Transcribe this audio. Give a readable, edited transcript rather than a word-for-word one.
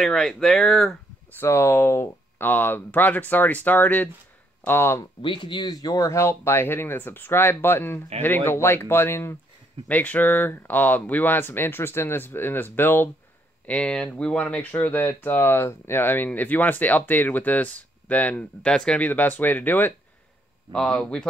Right there. So, the project's already started. We could use your help by hitting the subscribe button, hitting the like button. Make sure we want some interest in this build, and we want to make sure that yeah, I mean, if you want to stay updated with this, then that's going to be the best way to do it. We